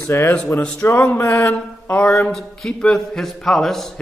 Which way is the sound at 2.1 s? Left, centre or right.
Centre.